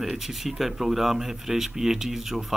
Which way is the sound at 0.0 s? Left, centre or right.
Centre.